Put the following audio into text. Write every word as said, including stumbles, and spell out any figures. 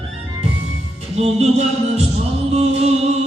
N'oldu kardeş, n'oldu?